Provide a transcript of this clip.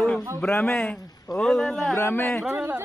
ಭ್ರಮೆ, ಓ ಭ್ರಮೆ.